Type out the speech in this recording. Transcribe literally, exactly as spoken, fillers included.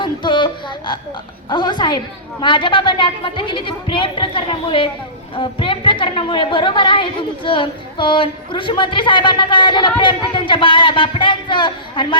म्हणतो, अ- अ- अहो साहेब, माझ्या बाबांनी आत्महत्या केली ती प्रेम प्रकरणामुळे अ, प्रेम प्रकरणामुळे. बरोबर आहे तुमचं, पण कृषी मंत्री साहेबांना कळालेलं प्रेम ते त्यांच्या बाळा बापड्यांचं आणि.